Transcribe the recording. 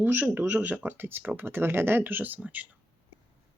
Дуже-дуже вже кортить спробувати. Виглядає дуже смачно.